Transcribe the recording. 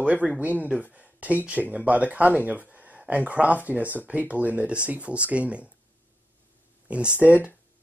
Every wind of teaching and by the cunning of and craftiness of people in their deceitful scheming. Instead,